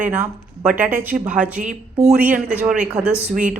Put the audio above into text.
ना बटाट्याची भाजी, पुरी आणि त्याच्यावर एखादं स्वीट.